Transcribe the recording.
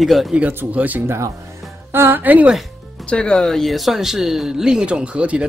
一个组合形态啊。啊，anyway，这个也算是另一种合体的。